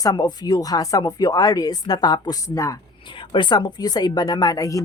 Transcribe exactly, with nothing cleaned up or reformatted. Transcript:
Some of you ha, some of you Aries, natapos na. Or some of you sa iba naman ay hindi.